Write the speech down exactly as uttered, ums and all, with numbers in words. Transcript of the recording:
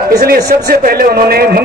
इसलिए सबसे पहले उन्होंने।